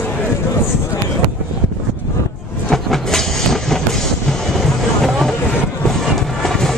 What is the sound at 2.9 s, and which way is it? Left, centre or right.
Train, centre.